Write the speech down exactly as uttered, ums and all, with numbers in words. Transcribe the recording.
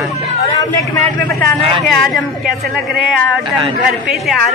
और आपने कमेंट में बताना है कि आज हम कैसे लग रहे हैं। आज हम घर पे ही तैयार।